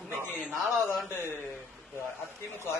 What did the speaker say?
இன்னைக்கு 4வது ஆண்டு அதிமுக.